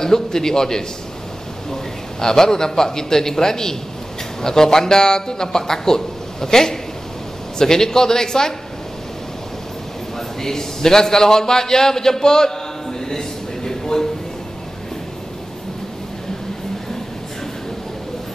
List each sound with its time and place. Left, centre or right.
0.0 s a man's voice: centre
10.1 s a man's voice: centre
13.7 s a sound: centre